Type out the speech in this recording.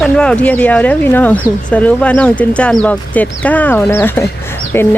พิ่นเว้าเทียเดียวเด้อพี่น้อง สรุปว่าน้องจุนจานบอก79นะคะ เป็น